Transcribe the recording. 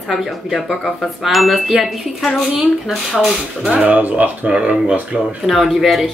Jetzt habe ich auch wieder Bock auf was Warmes. Die hat wie viel Kalorien? Knapp 1000, oder? Ja, so 800 irgendwas, glaube ich. Genau, die werde ich